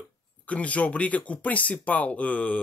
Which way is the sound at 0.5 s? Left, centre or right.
Left.